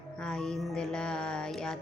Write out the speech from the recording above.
ಇಂದೆಲ್ಲ.